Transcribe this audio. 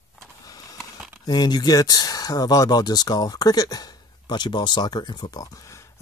And you get volleyball, disc golf, cricket, bocce ball, soccer, and football.